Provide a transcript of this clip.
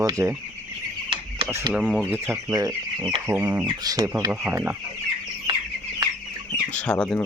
বাজে। আসলে মুরগি থাকলে ঘুম সেভাবে হয় না, সারাদিন।